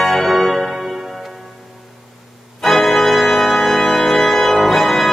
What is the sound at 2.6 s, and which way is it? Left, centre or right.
Organ, centre.